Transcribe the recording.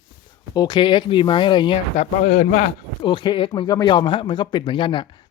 OKX ดีไหมอะไรเงี้ย แต่บังเอิญว่า OKX มันก็ไม่ยอมฮะ มันก็ปิดเหมือนกันน่ะ